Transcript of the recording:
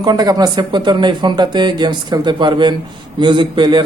Contact আপনারা save করতে পারবেন এই ফোনটাতে, গেমস খেলতে পারবেন, মিউজিক প্লেয়ার।